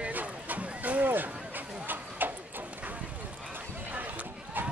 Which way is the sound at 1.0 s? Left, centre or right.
Right.